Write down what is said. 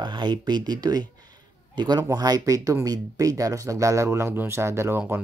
High paid ito eh. Di ko alam kung high paid to, mid paid. Halos naglalaro lang dun sa dalawang.